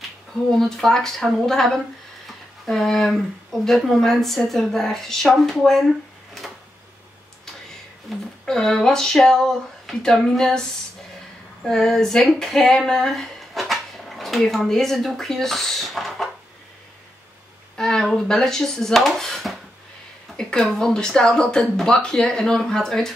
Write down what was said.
Gewoon het vaakst gaan nodig hebben. Op dit moment zit er daar shampoo in. Wasgel, vitamines, zinkcrème, twee van deze doekjes. En rode belletjes zelf. Ik veronderstel dat dit bakje enorm gaat uitverkopen.